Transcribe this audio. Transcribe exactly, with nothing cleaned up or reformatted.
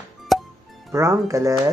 Brown color.